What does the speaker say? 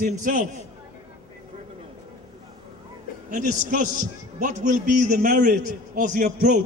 Himself and discuss what will be the merit of the approach.